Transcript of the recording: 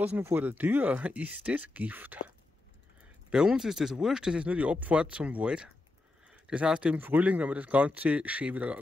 Vor der Tür ist das Gift. Bei uns ist das wurscht, das ist nur die Abfahrt zum Wald. Das heißt, im Frühling werden wir das Ganze schön wieder